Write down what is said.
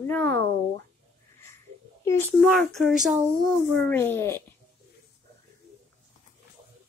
No. There's markers all over it.